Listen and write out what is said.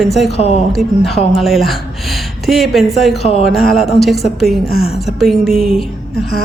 สร้อยคอที่เป็นทองอะไรล่ะ ที่เป็นสร้อยคอนะคะ เราต้องเช็คสปริงสปริงดีนะคะ